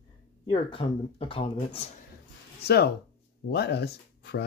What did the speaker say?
Your condiments. So, let us